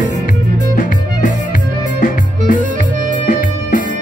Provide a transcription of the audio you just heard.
(no speech)